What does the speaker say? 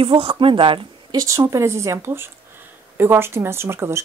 E vou recomendar, estes são apenas exemplos. Eu gosto imenso dos marcadores.